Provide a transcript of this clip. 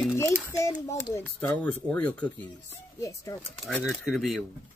Jason Baldwin. Star Wars Oreo cookies. Yeah, Star Wars. Either it's going to be